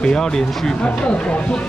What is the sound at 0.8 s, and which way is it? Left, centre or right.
Speech, left.